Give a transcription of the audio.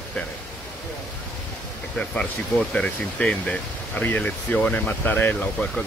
E per farsi fottere si intende rielezione Mattarella o qualcosa.